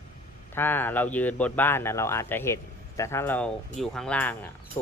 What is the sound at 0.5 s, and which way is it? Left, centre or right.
Speech, centre.